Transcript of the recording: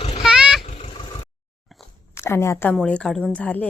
आणि आता मुळे काढून झाले.